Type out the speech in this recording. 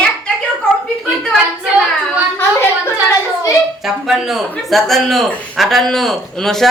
একটা কেউ কমপ্লিট করতে পারছে না। আমি হেল্প করবো রাজশ্রী। 56, 57, 58, 59।